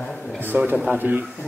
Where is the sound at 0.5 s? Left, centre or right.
Right.